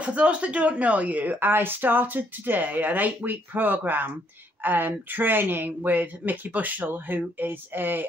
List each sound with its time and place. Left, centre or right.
0.0 s a woman's voice: centre